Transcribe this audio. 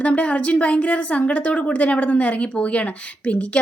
നമ്മുടെ അർജുൻ ഭയങ്കര സങ്കടത്തോടു കൂടി തന്നെ അവിടെ നിന്ന് ഇറങ്ങി പോവുകയാണ്. പിങ്കിക്ക്.